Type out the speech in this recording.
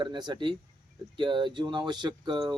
करण्यासाठी जीवनावश्यक.